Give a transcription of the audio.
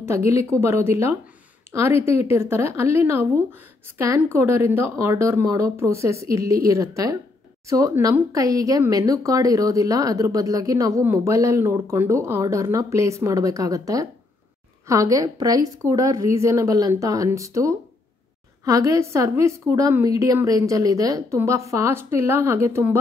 ತೆಗಿಲಿಕ್ಕೂ ಬರೋದಿಲ್ಲ, ಆ ರೀತಿ ಇಟ್ಟಿರ್ತಾರೆ. ಅಲ್ಲಿ ನಾವು ಸ್ಕ್ಯಾನ್ ಕೋಡರಿಂದ ಆರ್ಡರ್ ಮಾಡೋ ಪ್ರೋಸೆಸ್ ಇಲ್ಲಿ ಇರುತ್ತೆ. ಸೊ ನಮ್ಮ ಕೈಗೆ ಮೆನು ಕಾರ್ಡ್ ಇರೋದಿಲ್ಲ, ಅದ್ರ ಬದಲಾಗಿ ನಾವು ಮೊಬೈಲಲ್ಲಿ ನೋಡಿಕೊಂಡು ಆರ್ಡರ್ನ ಪ್ಲೇಸ್ ಮಾಡಬೇಕಾಗತ್ತೆ. ಹಾಗೆ ಪ್ರೈಸ್ ಕೂಡ ರೀಸನಬಲ್ ಅಂತ ಅನಿಸ್ತು. ಹಾಗೆ ಸರ್ವಿಸ್ ಕೂಡ ಮೀಡಿಯಮ್ ರೇಂಜಲ್ಲಿದೆ, ತುಂಬ ಫಾಸ್ಟ್ ಇಲ್ಲ, ಹಾಗೆ ತುಂಬ.